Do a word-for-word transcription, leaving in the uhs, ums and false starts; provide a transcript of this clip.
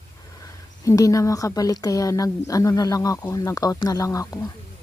Hindi na makabalik kaya nag ano na lang ako, nag-out na lang ako.